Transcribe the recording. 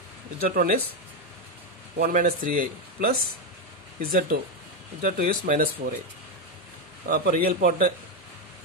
Z1 is 1 minus 3i plus Z2 is minus 4i. அப்போ real part.